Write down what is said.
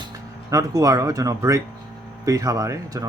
နောက်တစ်ခုကတော့ကျွန်တော် break ပေးထားပါတယ်ကျွန်တော်။